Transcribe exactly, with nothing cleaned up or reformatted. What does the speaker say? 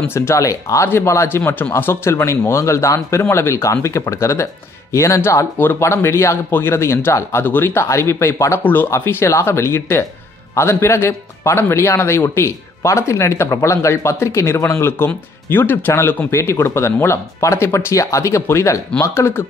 சென்றாலே RJ Balaji மற்றும் அசோக் செல்வனின் முகங்கள் தான் பெருமளவில் காண்பிக்கப்படுகிறது. ஏனென்றால் ஒரு படம் வெளியாக போகிறது என்றால் அது குறித்த அறிவிப்பை படக்குழு அபிஷியலாக வெளியிட்டு அதன் பிறகு படம் வெளியானதை ஒட்டி படத்தில் நடித்த பிரபலங்கள் பத்திரிகை நிறுவனங்களுக்கும் யூடியூப் சேனலுக்கும் பேட்டி கொடுப்பதன் மூலம் படத்தை பற்றிய அதிக புரிதல் மக்களுக்கு.